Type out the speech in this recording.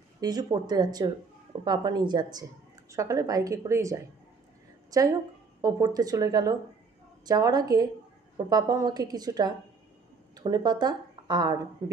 রিজু পড়তে যাচ্ছে, ওর পাপা নিয়ে যাচ্ছে, সকালে বাইকে করেই যায়। যাই হোক, ও পড়তে চলে গেল। যাওয়ার আগে ওর পাপা আমাকে কিছুটা ধনেপাতা আর।